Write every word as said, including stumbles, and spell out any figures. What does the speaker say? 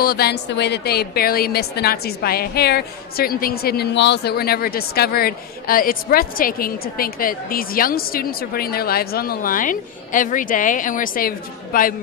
Events, the way that they barely missed the Nazis by a hair, certain things hidden in walls that were never discovered. Uh, it's breathtaking to think that these young students are putting their lives on the line every day and were saved by.